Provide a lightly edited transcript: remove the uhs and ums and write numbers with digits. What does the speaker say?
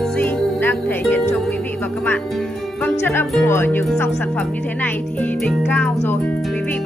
G đang thể hiện cho quý vị và các bạn. Vâng, chất âm của những dòng sản phẩm như thế này thì đỉnh cao rồi. Quý vị.